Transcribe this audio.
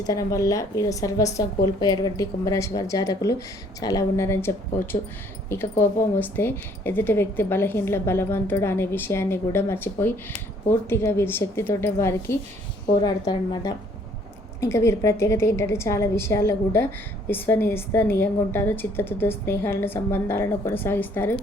తనం వల్ల వీరు సర్వస్వం కోల్పోయేటువంటి కుంభరాశి వారి జాతకులు చాలా ఉన్నారని చెప్పుకోవచ్చు. ఇక కోపం వస్తే ఎదుటి వ్యక్తి బలహీనుల బలవంతుడు అనే విషయాన్ని కూడా మర్చిపోయి పూర్తిగా వీరి శక్తితోటే వారికి పోరాడతారనమాట. ఇంకా వీరి ప్రత్యేకత ఏంటంటే చాలా విషయాల్లో కూడా విశ్వసనీయంగా ఉంటారు. చిత్తశుద్ధి స్నేహాలను, సంబంధాలను కొనసాగిస్తారు.